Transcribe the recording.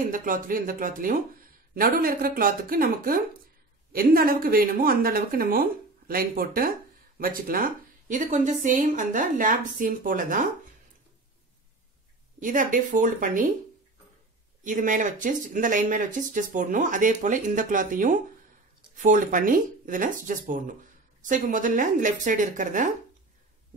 இந்த கிளாத்லயும் இந்த கிளாத்லயும் நடுவில் இருக்கிற கிளாத்துக்கு நமக்கு எந்த அளவுக்கு வேணுமோ அந்த அளவுக்கு நம்ம லைன் போட்டு வச்சுக்கலாம். இது கொஞ்சம் சேம் அந்த லேப் சீம் போல தான். இதை அப்படியே ஃபோல்டு பண்ணி இது மேலே வச்சு இந்த லைன் மேலே வச்சு ஸ்டிச்சஸ் போடணும். அதே போல இந்த கிளாத்தையும் ஃபோல்டு பண்ணி இதில் ஸ்டிச்சஸ் போடணும். ஸோ இப்போ முதல்ல இந்த லெஃப்ட் சைடு இருக்கிறத